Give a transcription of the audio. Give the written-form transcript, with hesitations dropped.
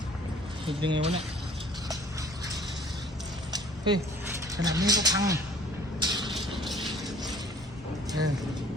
ปิดยังไงวะเนี่ย เฮ้ย ขนาดนี้ก็พัง เออ